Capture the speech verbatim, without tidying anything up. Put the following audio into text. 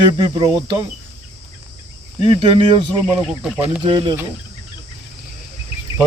BJP ప్రభుత్వం ఈ ten ఇయర్స్లో మనకు ఒక్క పని చేయలేదు.